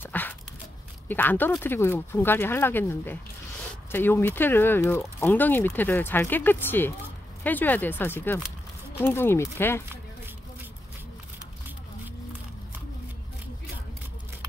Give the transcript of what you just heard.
자, 이거 안 떨어뜨리고 이거 분갈이 하려고 했는데, 자, 요 밑에를, 요 엉덩이 밑에를 잘 깨끗이 해줘야 돼서 지금 궁둥이 밑에.